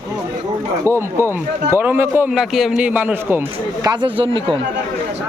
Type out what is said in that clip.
কম কম গরমে কম নাকি এমনি মানুষ কম, কাজের জন্য কম?